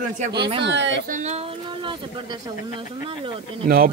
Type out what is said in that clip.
Eso no lo hace perderse uno, eso malo. No.